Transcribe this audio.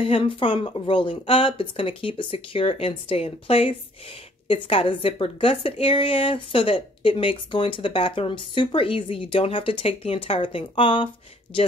Him from rolling up. It's going to keep it secure and stay in place. It's got a zippered gusset area so that it makes going to the bathroom super easy. You don't have to take the entire thing off. Just